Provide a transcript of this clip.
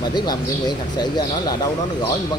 Mà tiếng làm thiện nguyện thật sự ra nó là đâu đó nó rõ như ban.